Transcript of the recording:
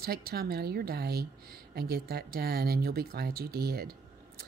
Take time out of your day and get that done, and you'll be glad you did.